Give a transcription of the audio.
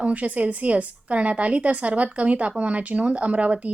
अंश सेल्सिअस करण्यात आली, तर सर्वात कमी तापमानाची नोंद अमरावती.